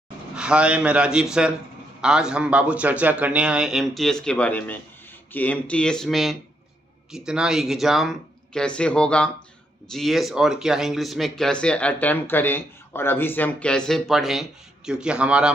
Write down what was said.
हाय, मैं राजीव सर। आज हम बाबू चर्चा करने आए एमटीएस के बारे में कि एमटीएस में कितना एग्ज़ाम कैसे होगा, जीएस और क्या है इंग्लिश में कैसे अटेम्प्ट करें और अभी से हम कैसे पढ़ें, क्योंकि हमारा।